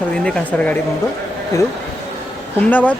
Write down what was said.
ಹಿಂದೆ ಕಾಣಿಸ್ತಾರೆ ಗಾಡಿ ಬಂದ್ಬಿಟ್ಟು ಇದು ಹುಮ್ನಾಬಾದ್.